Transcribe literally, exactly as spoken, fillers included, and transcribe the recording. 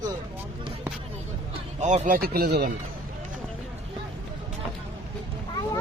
আবার প্লাস্টিক ফেলে ওখানে।